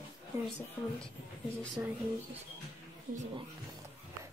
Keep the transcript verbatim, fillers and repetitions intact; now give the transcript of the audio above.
There's the front, here's the side, here's the, here's the back.